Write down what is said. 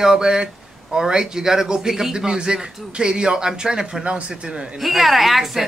Albert. All right, you gotta go pick up the music. Katie, I'm trying to pronounce it in a He got an accent.